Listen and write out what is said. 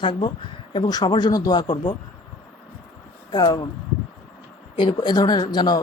থাকবো এবং সবার জন্য দোয়া করব, এ ধরনের যেন।